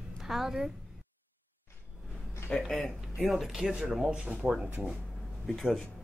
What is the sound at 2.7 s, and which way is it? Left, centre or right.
Speech, centre.